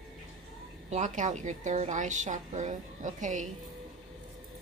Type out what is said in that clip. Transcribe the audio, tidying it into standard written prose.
Block out your third eye chakra, okay?